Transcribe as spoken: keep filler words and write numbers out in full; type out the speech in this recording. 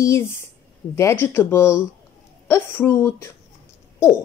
Vegetable, a fruit, or.